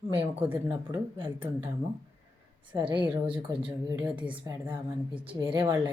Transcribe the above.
మేము కుదిరినప్పుడు వెళ్తుంటాము. సరే, ఈరోజు కొంచెం వీడియో తీసి పెడదామనిపించి వేరే వాళ్ళు.